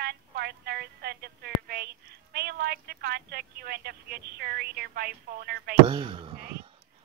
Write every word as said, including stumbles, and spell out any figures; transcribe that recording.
Partners on the survey may like to contact you in the future either by phone or by email, okay?